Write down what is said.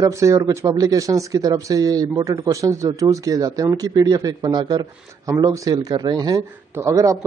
तरफ से और कुछ पब्लिकेशंस की तरफ से ये इंपॉर्टेंट क्वेश्चंस जो चूज़ किए जाते हैं उनकी PDF एक बनाकर हम लोग सेल कर रहे हैं। तो अगर आपको